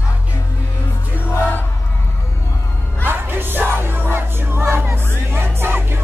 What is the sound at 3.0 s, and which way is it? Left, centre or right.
Music, right.